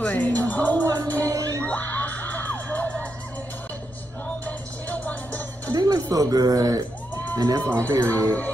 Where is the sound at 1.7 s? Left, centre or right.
Left.